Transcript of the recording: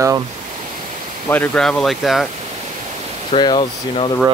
Lighter gravel like that. Trails, you know, the road.